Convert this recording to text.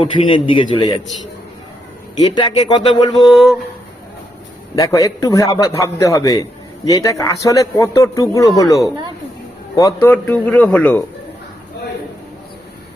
কঠিনের দিকে চলে যাচ্ছি। এটাকে কত বলবো? দেখো, একটু ভাবতে হবে যে এটা আসলে কত টুকরো হলো, কত টুকরো হলো।